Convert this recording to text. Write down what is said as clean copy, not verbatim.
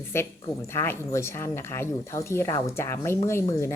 เซตกลุ่มท่า inversion นะคะ อยู่เท่าที่เราจะไม่เมื่อยมือ